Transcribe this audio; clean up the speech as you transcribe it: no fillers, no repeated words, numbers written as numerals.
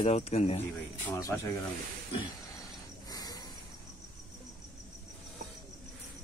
দাউদকান্দি। জি ভাই, আমার পাশের গ্রামে।